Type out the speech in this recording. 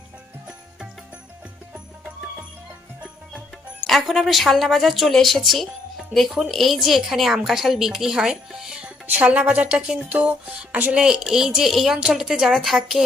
এখন আমরা শালনা বাজার চলে এসেছি। দেখুন এই যে এখানে আম কাঁঠাল বিক্রি হয়। শালনা বাজারটা কিন্তু আসলে এই যে এই অঞ্চলটাতে যারা থাকে